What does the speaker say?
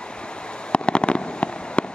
(no speech)